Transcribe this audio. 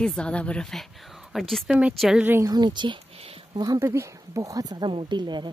ज़्यादा बर्फ़ है और जिस पे मैं चल रही हूँ नीचे वहाँ पे भी बहुत ज़्यादा मोटी लेयर है।